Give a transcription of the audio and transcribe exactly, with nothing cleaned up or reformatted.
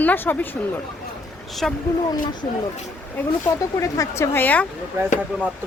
ওড়না সবই সুন্দর, সবগুলো ওড়না সুন্দর। এগুলো কত করে থাকছে ভাইয়া? প্রাইস থাকবে মাত্র।